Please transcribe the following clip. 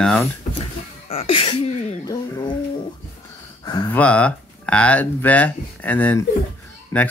Sound. Don't know. V, adve, and then next.